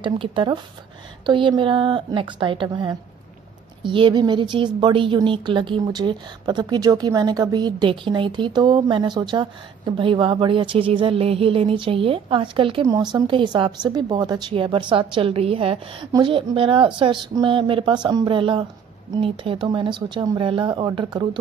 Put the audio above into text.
Item की तरफ। तो ये मेरा नेक्स्ट आइटम है। ये भी मेरी चीज़ बड़ी यूनिक लगी मुझे, मतलब कि जो कि मैंने कभी देखी नहीं थी। तो मैंने सोचा कि भाई वाह, बड़ी अच्छी चीज़ है, ले ही लेनी चाहिए। आजकल के मौसम के हिसाब से भी बहुत अच्छी है। बरसात चल रही है, मुझे मेरा सर्च में मेरे पास अम्ब्रेला नहीं थे, तो मैंने सोचा अम्ब्रेला ऑर्डर करूँ। तो।